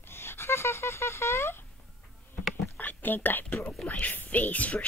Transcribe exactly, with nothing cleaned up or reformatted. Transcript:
I think I broke my face for